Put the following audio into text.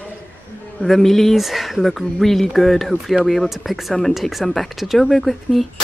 The mealies look really good. Hopefully I'll be able to pick some and take some back to Joburg with me.